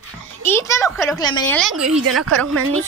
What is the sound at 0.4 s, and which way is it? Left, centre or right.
Speech, centre.